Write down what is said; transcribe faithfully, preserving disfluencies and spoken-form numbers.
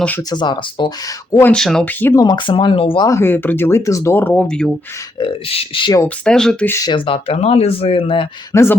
Виношується зараз, то конче необхідно максимально уваги приділити здоров'ю, е, щ- ще обстежити, ще здати аналізи, не, не.